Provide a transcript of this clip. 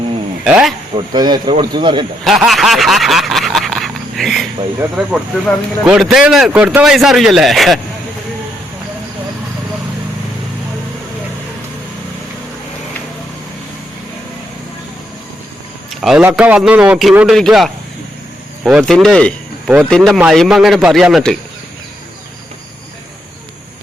ഏ? കൊടുത്ത എത്ര കൊടുത്തു അറിയണ്ട. പൈസ എത്ര കൊടുത്തെന്ന് അറിഞ്ഞില്ല. കൊടുത്ത പൈസ അറിയില്ലേ? അതൊക്കെ വന്ന് നോക്കിക്കൊണ്ടിരിക്കുക. പോത്തിന്റെ മഹിമ അങ്ങനെ പറയാന്നിട്ട്.